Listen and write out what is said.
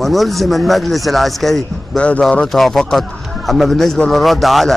ونلزم المجلس العسكري بإدارتها فقط. أما بالنسبة للرد على.